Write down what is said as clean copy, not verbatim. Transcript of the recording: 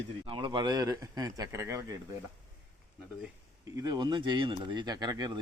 നമ്മൾ പഴയൊരു ചക്കരക്കറൊക്കെ എടുത്തു കേട്ടോ. എന്നിട്ട് ഇത് ഒന്നും ചെയ്യുന്നില്ല. ഈ ചക്കരക്കയർ.